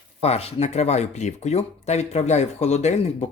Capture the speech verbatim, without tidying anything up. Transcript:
Фарш накриваю плівкою та відправляю в холодильник.